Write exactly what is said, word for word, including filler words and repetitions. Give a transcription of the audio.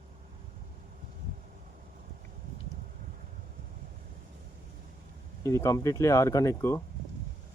ఇది completely organic.